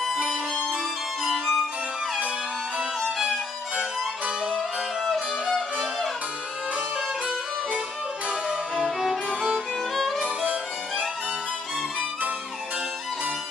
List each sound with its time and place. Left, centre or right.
1.3 s violin: centre
8.3 s harpsichord: right
10.1 s music: right